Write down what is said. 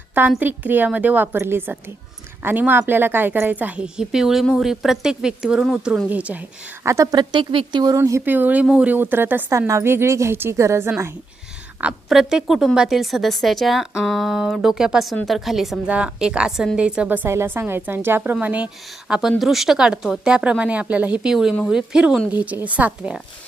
तांत्रिक क्रियामध्ये वापरली जाते. आणि मग आपल्याला काय करायचं आहे, ही पिवळी मोहरी प्रत्येक व्यक्तीवरून उतरून घ्यायची आहे. आता प्रत्येक व्यक्तीवरून ही पिवळी मोहरी उतरत असताना वेगळी घ्यायची गरज नाही. प्रत्येक कुटुंबातील सदस्याच्या डोक्यापासून तर खाली समजा एक आसन द्यायचं, बसायला सांगायचं आणि ज्याप्रमाणे आपण दृष्ट काढतो त्याप्रमाणे आपल्याला ही पिवळी मोहरी फिरवून घ्यायची 7 वेळा.